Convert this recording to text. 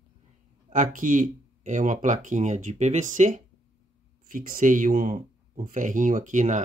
Aqui é uma plaquinha de PVC. Fixei um ferrinho aqui